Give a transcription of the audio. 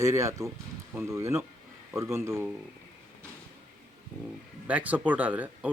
ಧೈರ್ಯ ಆಯ್ತು, ಒಂದು ಏನೋ ಅವ್ರಿಗೊಂದು ಬ್ಯಾಕ್ ಸಪೋರ್ಟ್ ಆದರೆ.